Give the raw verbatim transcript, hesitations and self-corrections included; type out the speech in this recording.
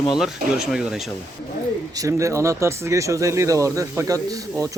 Cumalar. Görüşmek üzere inşallah. Şimdi anahtarsız giriş özelliği de vardı. Fakat o çok